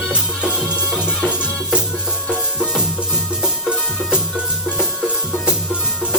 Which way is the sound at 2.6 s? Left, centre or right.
Centre.